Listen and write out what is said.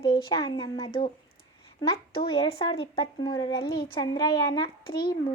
ದೇಶ ನಮ್ಮದು. ಮತ್ತು 2023ರಲ್ಲಿ ಚಂದ್ರಯಾನ 3.